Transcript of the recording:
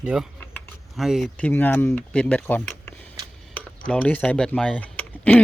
เดี๋ยว ให้ทีมงานเปลี่ยนแบตก่อน ลองรีใส่แบตใหม่